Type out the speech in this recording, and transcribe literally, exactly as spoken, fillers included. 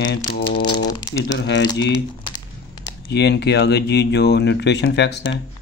तो इधर है जी ये इनके आगे जी जो न्यूट्रिशन फैक्ट्स हैं।